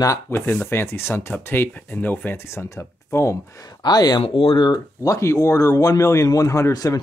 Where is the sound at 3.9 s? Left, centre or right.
Left.